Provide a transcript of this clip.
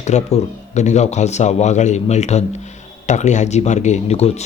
शिक्रापूर, गणेगाव खालसा, वाघाळे, मलठण, टाकळी हाजी मार्गे निघोज.